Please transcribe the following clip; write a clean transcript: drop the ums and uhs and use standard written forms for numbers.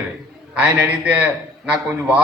ఆయన అడిగితే నాకు కొంచెం.